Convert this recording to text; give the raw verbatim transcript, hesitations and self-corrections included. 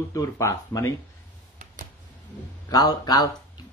তোর পাস মানে কাল কাল।